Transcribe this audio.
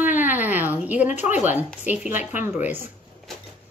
Wow, you're going to try one? See if you like cranberries.